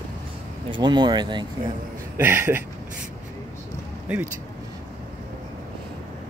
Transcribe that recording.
There's one more, I think. Yeah. Maybe two.